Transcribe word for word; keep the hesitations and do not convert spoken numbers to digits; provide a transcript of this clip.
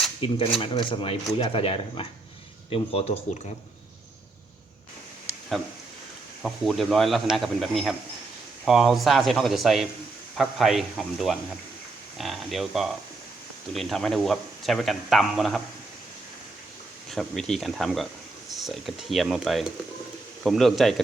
กินกันมาตั้งแต่สมัยปู่ย่าตายายนะครับมา เดี๋ยวผมขอตัวขูดครับ ครับ พอขูดเรียบร้อยลักษณะก็เป็นแบบนี้ครับ พอเอาซ่าเสร็จเขาก็จะใส่ผักไผ่หอมด่วนครับ อ่า เดี๋ยวก็ ตุเรียนทำให้ดูครับ ใช้ไปกันตำนะครับ ครับวิธีการทำก็ใส่กระเทียมลงไป ผมเลือกใจกระ